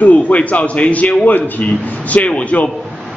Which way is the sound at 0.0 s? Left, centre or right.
Left.